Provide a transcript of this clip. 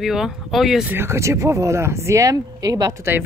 O Jezu, jaka ciepła woda. Zjem i chyba tutaj.